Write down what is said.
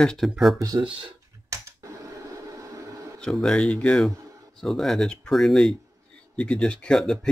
Testing purposes. So there you go. So that is pretty neat. You could just cut the